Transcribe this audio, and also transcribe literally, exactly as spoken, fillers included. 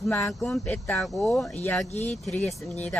그만큼 뺐다고 이야기 드리겠습니다.